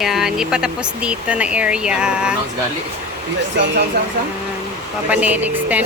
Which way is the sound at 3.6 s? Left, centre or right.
Right.